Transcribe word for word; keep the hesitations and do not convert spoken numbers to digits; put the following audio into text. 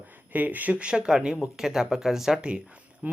हे शिक्षक आणि मुख्याध्यापकांसाठी.